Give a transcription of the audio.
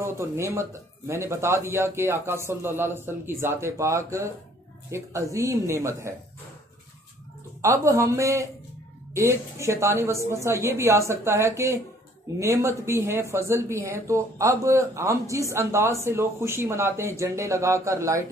तो नेमत मैंने बता दिया कि आका सल्लल्लाहु अलैहि वसल्लम की ज़ात पाक एक अजीम नेमत है। तो अब हमें एक शैतानी वसवसा ये भी आ सकता है कि नेमत भी है, फजल भी है, तो अब हम जिस अंदाज से लोग खुशी मनाते हैं, झंडे लगाकर, लाइट।